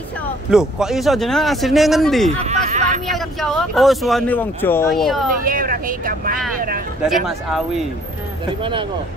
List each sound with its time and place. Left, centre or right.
0.5 s speech: centre
2.3 s a sound: centre
3.1 s speech: centre
5.4 s speech: right
7.2 s speech: centre